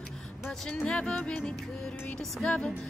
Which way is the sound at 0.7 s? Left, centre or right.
Centre.